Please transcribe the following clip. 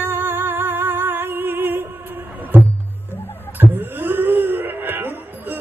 าย